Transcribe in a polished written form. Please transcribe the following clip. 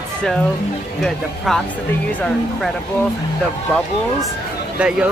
So good. The props that they use are incredible. The bubbles that